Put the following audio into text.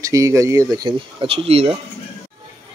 ठीक है, ये देखें जी, अच्छी चीज़ है।